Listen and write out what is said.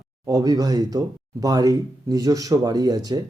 অবিবাহিত, বাড়ি নিজস্ব বাড়ি আছে।